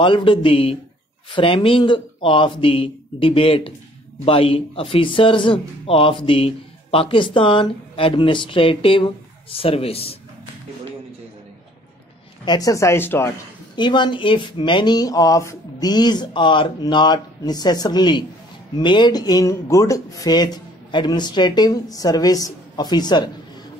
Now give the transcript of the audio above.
The framing of the debate by officers of the Pakistan Administrative Service. Exercise start. Even if many of these are not necessarily made in good faith, administrative service officer.